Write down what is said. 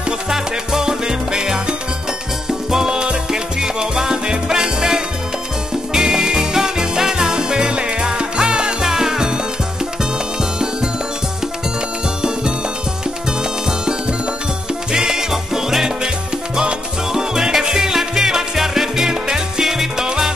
Cosa se pone fea, porque el chivo va de frente y comienza la pelea. ¡Anda! Chivo florete con su juguete. Que si la chiva se arrepiente, el chivito va.